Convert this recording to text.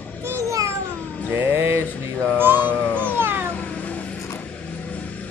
Jai Shri Ram.